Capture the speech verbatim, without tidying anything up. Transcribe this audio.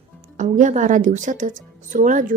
अवघ्या बारा दिवसातच सोळा जून.